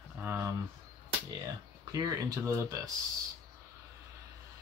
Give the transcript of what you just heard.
Yeah. Peer into the Abyss.